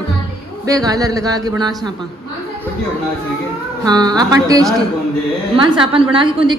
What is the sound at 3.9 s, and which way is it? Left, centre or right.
A woman's voice, centre.